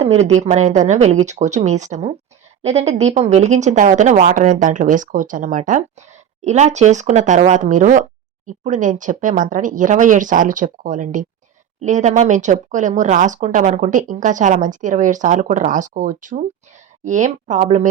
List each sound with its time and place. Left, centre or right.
0.0 s a woman's voice: right